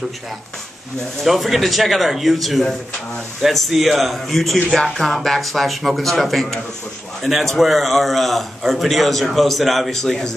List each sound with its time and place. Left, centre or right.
1.2 s a man's voice: centre